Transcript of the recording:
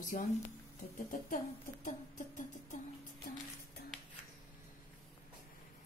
Opción.